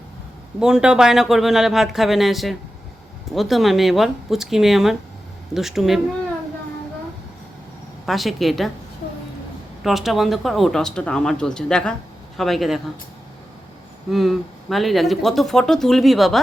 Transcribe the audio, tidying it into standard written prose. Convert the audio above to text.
বোনটাও বায়না করবে, নাহলে ভাত খাবে না এসে। ও তো আমার মেয়ে বল, পুচকি মেয়ে আমার, দুষ্টু মেয়ে। পাশে কে এটা? টর্চটা বন্ধ কর। ও টর্চটা তো আমার জ্বলছে, দেখা সবাইকে দেখা। ভালোই লাগছে। কত ফটো তুলবি বাবা।